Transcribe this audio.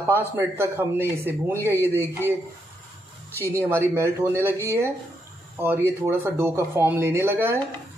5 minute तक हमने इसे भून लिया। ये देखिए चीनी हमारी मेल्ट होने लगी है और ये थोड़ा सा डो का फॉर्म लेने लगा है।